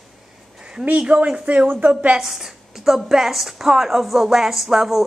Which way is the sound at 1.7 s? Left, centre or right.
Right.